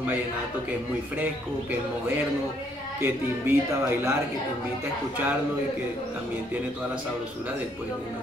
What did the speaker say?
Un vallenato que es muy fresco, que es moderno, que te invita a bailar, que te invita a escucharlo y que también tiene toda la sabrosura después de.